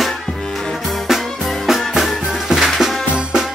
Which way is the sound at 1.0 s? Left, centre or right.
Centre.